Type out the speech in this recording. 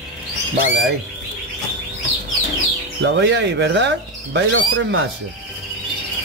Vale, ahí. Lo veis ahí, ¿verdad? ¿Veis los tres machos?